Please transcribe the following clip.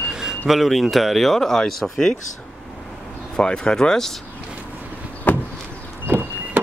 Velour interior, ISOFIX, 5 headrests.